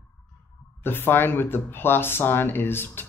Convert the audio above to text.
The phone with the plus sign is